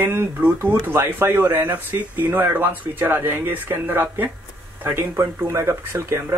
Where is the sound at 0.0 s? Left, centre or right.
Right.